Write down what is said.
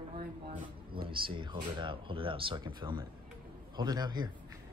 Wine bottle. Let me see. Hold it out. Hold it out so I can film it. Hold it out here.